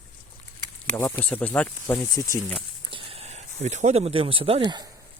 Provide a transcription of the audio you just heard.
Дала про себе знати в плані цвітіння. Відходимо, дивимося далі.